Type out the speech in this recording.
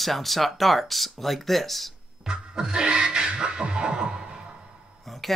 Sound starts like this. Okay.